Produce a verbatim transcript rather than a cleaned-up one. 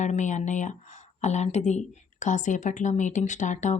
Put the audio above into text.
మీ అన్నయ్య. అలాంటిది కాసేపట్లో మీటింగ్ స్టార్ట్.